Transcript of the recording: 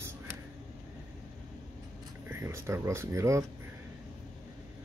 You're gonna start roughing it up.